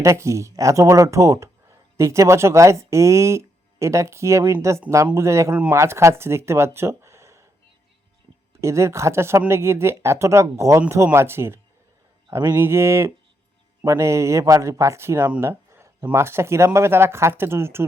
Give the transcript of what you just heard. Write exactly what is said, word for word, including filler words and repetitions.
এটা কি এত বড় ঠোঁট দেখতে পাচ্ছ গাইস? এই এটা কি আমি এটা নাম বুঝে, এখন মাছ খাচ্ছে দেখতে পাচ্ছ। এদের খাঁচার সামনে গিয়ে যে এতটা গন্ধ মাছের, আমি নিজে মানে এ পারছি না। মাছটা কিরমভাবে তারা খাচ্ছে।